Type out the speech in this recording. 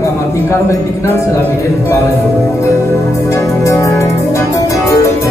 Տղամարդիկ, կարող եք տիկնանց հրավիրել պարելու։